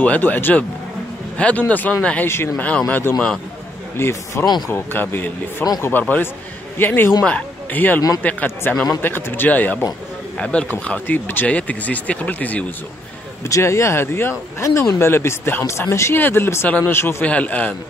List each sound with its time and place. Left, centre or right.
0.0 s speech: centre
2.2 s speech: left
2.5 s a man's voice: centre
3.9 s a man's voice: left
13.4 s speech: left
16.6 s speech: centre
16.9 s speech: left
17.2 s speech: centre